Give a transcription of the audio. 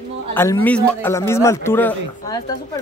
A la misma altura. Ah, está súper.